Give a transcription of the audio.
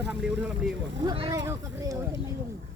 ทำเร็วเธอทำเร็วอ่ะ เร็วกับเร็วใช่ไหมลุง